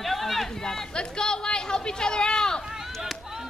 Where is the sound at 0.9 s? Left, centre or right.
Left.